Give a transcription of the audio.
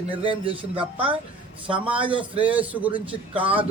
నిర్ణయం చేసింది తప్ప సమాజ శ్రేయస్సు గురించి కాదు.